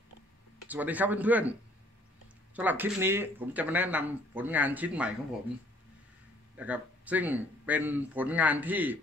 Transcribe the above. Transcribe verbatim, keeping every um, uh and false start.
สวัสดีครับเพื่อนๆสำหรับคลิปนี้ผมจะมาแนะนำผลงานชิ้นใหม่ของผม นะครับซึ่งเป็นผลงานที่